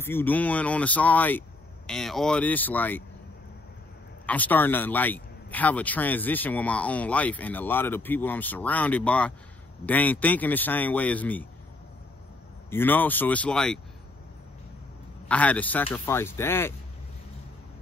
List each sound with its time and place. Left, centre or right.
0.0 s speech: centre
4.3 s speech: centre
12.6 s speech: centre
15.2 s speech: centre